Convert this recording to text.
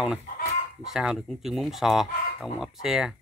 Nè, chân sau thì cũng chân móng sò, không ấp xe.